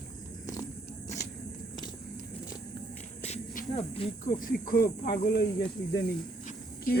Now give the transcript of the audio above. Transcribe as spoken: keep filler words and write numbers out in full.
না, ভিক্ষুক শিক্ষক পাগল হয়ে গেছে ইদানিং। কি।